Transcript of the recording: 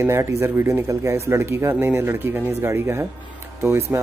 नया teaser video निकल के आया इस लड़की का, नहीं नहीं लड़की का नहीं, इस गाड़ी का है। तो इसमें।